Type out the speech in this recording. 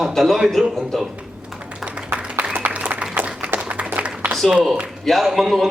ಕಲಾವಿದ್ರು ಅಂತವ್ರು. ಸೊ ಯಾರ ಒಂದು.